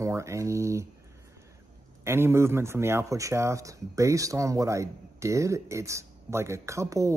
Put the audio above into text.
Or any movement from the output shaft. Based on what I did, it's like a couple